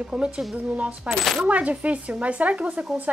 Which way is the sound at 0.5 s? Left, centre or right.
Right.